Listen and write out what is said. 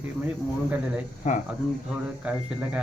म्हणजे मोडून काढलेलं आहे. अजून थोडं काय शिल्लक आहे.